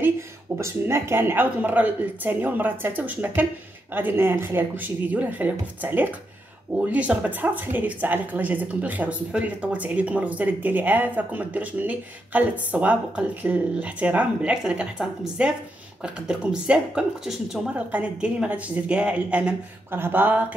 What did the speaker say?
وباش ما كان نعاود المرة الثانية والمرة الثالثة، باش ما كان غادي نخليها لكم شي فيديو ولا نخليها لكم في التعليق، واللي جربتها تخليها لي في التعليق. الله يجازيكم بالخير، وسمحوا لي اللي طولت عليكم الغزالات ديالي، عافاكم ما ديروش مني قلة الصواب وقلة الاحترام، بالعكس أنا كنحترمكم بزاف وكنقدركم بزاف، وكان ما كنتوش نتوما راه القناة ديالي ما غاديش تزيد كاع للامام، وكراه باقي.